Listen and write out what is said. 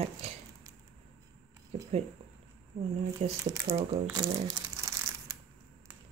You could put, well, no, I guess the pearl goes in there.